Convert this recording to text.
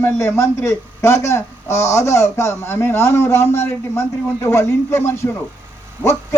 MLA మంత్రి కాక I mean Anam Ramanarayana Reddy మంత్రి ఉంటే వాళ్ళ ఇంట్లో మనిషి నువ్వు. ఒక్క